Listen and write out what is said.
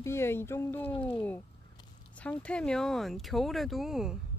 비에 이 정도 상태면 겨울에도.